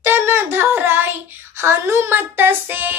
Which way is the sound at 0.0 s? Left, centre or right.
Right.